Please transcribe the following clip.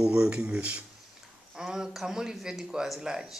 Working with? Kamuli Vedico as large.